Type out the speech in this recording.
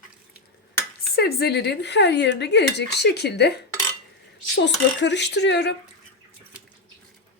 Sebzelerin her yerine gelecek şekilde sosla karıştırıyorum.